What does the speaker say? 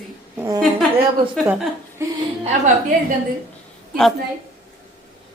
হ্যাঁ, এই অবস্থা। আবার পেঁয়াজ দেন। নাই।